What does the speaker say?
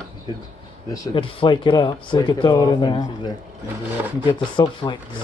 It'd flake it up so you could throw it in there and get the soap flakes.